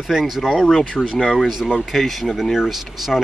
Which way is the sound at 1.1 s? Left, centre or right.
Centre.